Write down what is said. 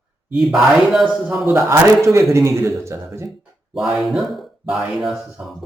이 마이너스 3보다 아래쪽에 그림이 그려졌잖아. 그지? y는 마이너스 3보다.